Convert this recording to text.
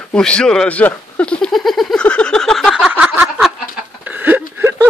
Ușor, așa.